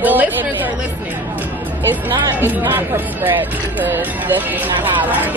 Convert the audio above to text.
The listeners are listening. It's not from scratch because that's just not how I learned.